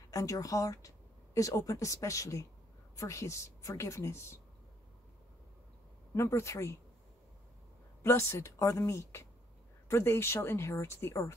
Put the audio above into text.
And your heart is open especially for his forgiveness. Number 3. Blessed are the meek, for they shall inherit the earth.